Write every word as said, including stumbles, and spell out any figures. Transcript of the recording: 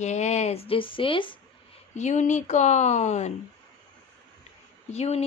Yes, this is unicorn. Unicorn.